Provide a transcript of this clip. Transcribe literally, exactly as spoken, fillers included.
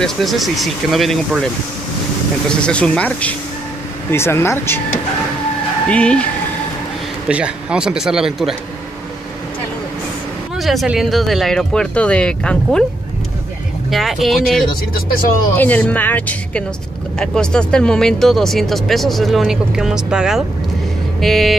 Veces y sí, que no había ningún problema. Entonces es un March, Nissan March. Y pues ya, vamos a empezar la aventura. Saludos. Estamos ya saliendo del aeropuerto de Cancún. Ya en el doscientos pesos. En el March, que nos costó hasta el momento doscientos pesos, es lo único que hemos pagado. Eh,